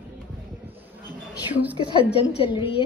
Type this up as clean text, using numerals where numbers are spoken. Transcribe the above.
Shoes के साथ जंग चल रही है।